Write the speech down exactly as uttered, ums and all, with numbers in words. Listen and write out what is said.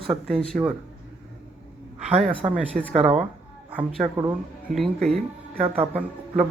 सत्याऐंशीवर हाय असा मेसेज करावा. आमच्याकडून लिंक येईल, त्यात आपण उपलब्ध.